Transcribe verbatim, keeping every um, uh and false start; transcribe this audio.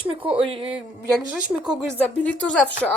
Ko- jak żeśmy kogoś zabili, to zawsze.